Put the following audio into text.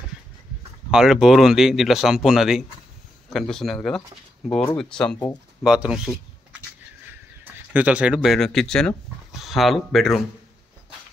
Already bore ఉంది, దీంట్లో sump ఉన్నది, కనిపిస్తున్నది కదా, bore with sump, bathrooms. ఇవతల side kitchen, hall, bedroom.